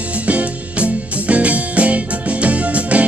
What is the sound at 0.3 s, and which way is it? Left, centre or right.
Music, right.